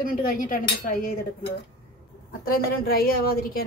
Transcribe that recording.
Minute കഴിഞ്ഞിട്ടാണ് ഇത് fry ചെയ്തെടുക്കുന്നത്. അത്രയും നേരം ഡ്രൈ ആവാതിരിക്കാൻ.